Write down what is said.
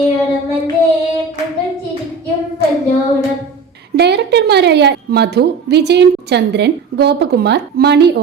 ഓണം വന്നേ, പൂക്കൾ ചിരിക്കും പൊന്നോണം. ഡയറക്ടർമാരായ മധു, വിജയൻ ചന്ദ്രൻ, ഗോപകുമാർ, മണി.